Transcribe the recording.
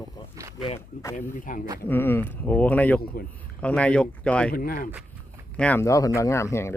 ก็แวะแวะมีทางแวะ อืมโอ้ข้างในยก ของเพิ่น ข้างในยกจอย เพิ่นงาม งามเนาะเพิ่นว่างามแห้ง